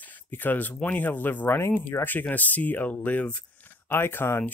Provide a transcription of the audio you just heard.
Because when you have Live running, you're actually going to see a Live icon.